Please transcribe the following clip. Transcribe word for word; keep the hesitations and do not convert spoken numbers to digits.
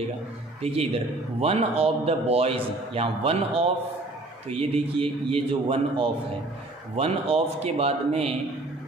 देखिए इधर one of the boys, यहाँ वन ऑफ, तो ये देखिए ये जो वन ऑफ है, वन ऑफ के बाद में।